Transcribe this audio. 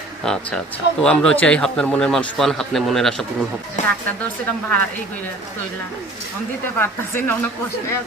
আচ্ছা আচ্ছা, তো আমরা চাই আপনার মনের মানুষ পান, আপনার মনের আশা পূরণ হোক। ডাক্তার ধরছিলাম ভাড়া এই কইরা তৈলা, আমি দিতে পারতাছি না, অনেক কষ্ট।